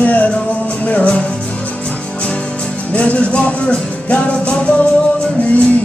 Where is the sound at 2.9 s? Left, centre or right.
Left.